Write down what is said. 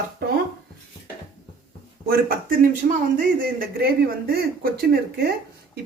வரட்டும். ஒரு 10 நிமிஷமாக வந்து இது இந்த கிரேவி வந்து கொச்சின்னு இருக்குது.